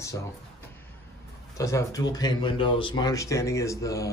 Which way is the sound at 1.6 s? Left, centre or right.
Centre.